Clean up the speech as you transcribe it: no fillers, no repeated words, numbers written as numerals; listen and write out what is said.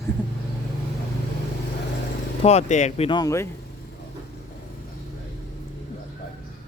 ท่อแตกพี่น้องเอ้ย